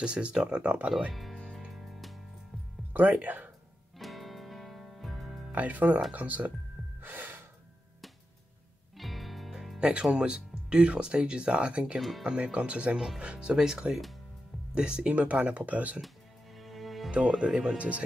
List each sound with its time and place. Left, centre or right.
0.0 s speech: centre
0.8 s speech: centre
1.9 s music: centre
2.9 s speech: right
4.0 s music: centre
5.5 s speech: right
7.0 s gasp: right
8.9 s music: centre
9.8 s speech: centre
12.0 s speech: centre
12.3 s speech: centre
16.5 s music: centre
17.1 s speech: centre